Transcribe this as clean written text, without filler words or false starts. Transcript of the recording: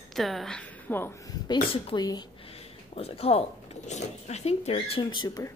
The, well, basically, what was it called? I think they're Team Super.